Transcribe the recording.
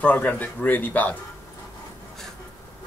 Programmed it really bad.